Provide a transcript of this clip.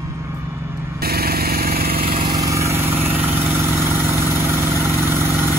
(no speech)